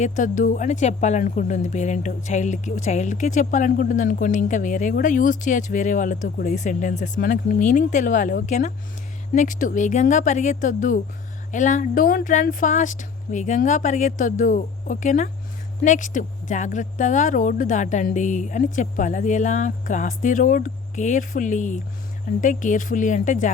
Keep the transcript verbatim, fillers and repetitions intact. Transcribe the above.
పరిగెత్తొద్దు అని చెప్పాలనుకుంటుంది పేరెంట్ చైల్డ్కి. చైల్డ్కి చెప్పాలనుకుంటుంది అనుకోండి, ఇంకా వేరే కూడా యూజ్ చేయొచ్చు వేరే వాళ్ళతో కూడా ఈ సెంటెన్సెస్. మనకు మీనింగ్ తెలియాలి, ఓకేనా? నెక్స్ట్, వేగంగా పరిగెత్తొద్దు ఎలా? Don't run fast. వేగంగా పరిగెత్తొద్దు, ఓకేనా? నెక్స్ట్, జాగ్రత్తగా రోడ్డు దాటండి అని చెప్పాలి. అది ఎలా? Cross the road carefully. అంటే కేర్ఫుల్లీ అంటే.